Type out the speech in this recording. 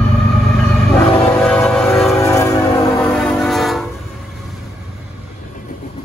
(no speech)